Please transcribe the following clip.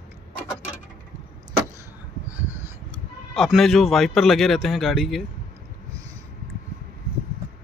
अपने जो वाइपर लगे रहते हैं गाड़ी के।